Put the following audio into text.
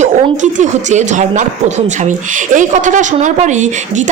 অঙ্কিতই হচ্ছে ঝর্ণার প্রথম স্বামী। এই কথাটা শোনার পরেই গীতা।